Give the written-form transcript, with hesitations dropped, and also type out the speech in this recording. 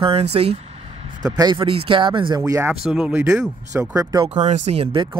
Currency to pay for these cabins, and we absolutely do. So cryptocurrency and Bitcoin.